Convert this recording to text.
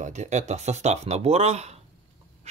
Это состав набора.